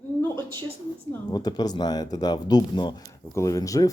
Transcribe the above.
Ну, от чесно, не знала. От тепер знаєте, да, в Дубно, коли він жив.